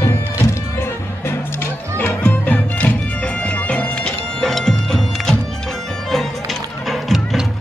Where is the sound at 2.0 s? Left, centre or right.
Left; by 5.3 s centre.